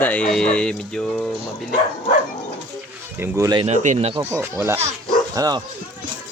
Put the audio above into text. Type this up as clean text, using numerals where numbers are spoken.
Eh, medyo mabili. Yung gulay natin, nako po, wala. Ano?